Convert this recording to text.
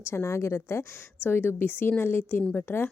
ಚೆನ್ನಾಗಿರುತ್ತೆ. ಸೊ ಇದು ಬಿಸಿನಲ್ಲಿ ತಿಂದ್ಬಿಟ್ರೆ.